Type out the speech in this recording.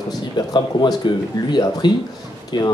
Aussi Bertram, comment est-ce que lui a appris, qui est un